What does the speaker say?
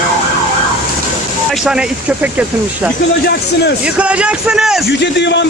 Kaç tane it köpek getirmişler. Yıkılacaksınız. Yıkılacaksınız. Yüce Divan.